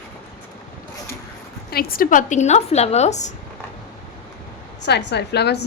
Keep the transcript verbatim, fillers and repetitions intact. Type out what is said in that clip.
Next பார்த்தீங்கன்னா flowers, sorry sorry flowers.